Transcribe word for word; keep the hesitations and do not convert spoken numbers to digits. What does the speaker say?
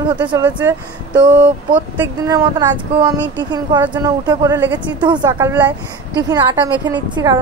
হতে চলেছে। তো প্রত্যেক দিনের মতন আজকেও আমি টিফিন করার জন্য উঠে পড়ে লেগেছি। তো সকালবেলায় টিফিন আটা মেখে নিচ্ছি, কারণ।